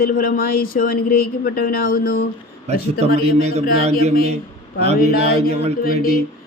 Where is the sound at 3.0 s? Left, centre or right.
Right.